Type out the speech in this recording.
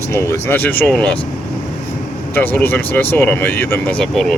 Проснулись. Значить, що у нас? Зараз грузимо з ресорами і їдемо на Запорожжя.